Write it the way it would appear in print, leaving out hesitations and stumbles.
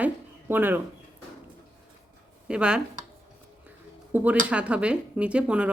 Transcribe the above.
15। এবার উপরে 7 হবে, নিচে 15।